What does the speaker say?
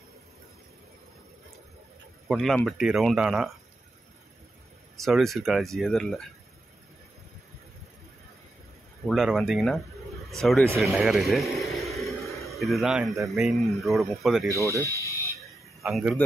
Kondalampatti ரவுண்டானா Chowdeswari college எதிரில் உள்ளார வந்தீங்கன்னா சவுடேஸ்வரி நகர் இது. இதுதான் இந்த மெயின் ரோடு, 30 அடி ரோடு. அங்கேருந்து.